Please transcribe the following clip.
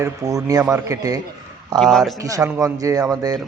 পূর্ণিয়া মার্কেটে, আর কিষানগঞ্জে আমাদের।